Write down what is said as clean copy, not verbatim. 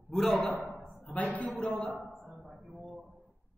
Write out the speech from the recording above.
बुरा होगा। हाँ भाई, क्यों बुरा होगा? सर, ताकि वो।